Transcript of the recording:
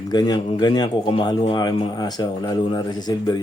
Ganyan, ganyan ko kamahal ang aking mga aso, lalo na rin si Silver.